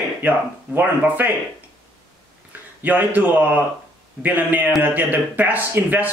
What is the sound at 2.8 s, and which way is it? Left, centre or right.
A man's voice, right.